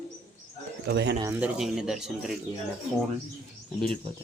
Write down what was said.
હવે એને અંદર જઈને દર્શન કરી લઈએ અને ફૂલ બિલપત્ર.